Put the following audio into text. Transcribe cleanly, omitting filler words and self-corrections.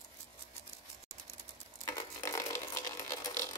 (no speech)